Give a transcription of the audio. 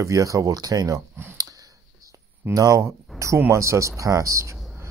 Vieja volcano. Now 2 months has passed.